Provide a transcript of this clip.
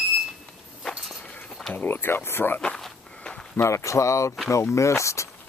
Have a look out front. Not a cloud, no mist.